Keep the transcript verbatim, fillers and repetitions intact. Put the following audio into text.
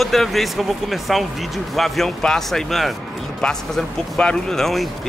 Toda vez que eu vou começar um vídeo, o avião passa aí, mano. Ele não passa fazendo pouco barulho não, hein?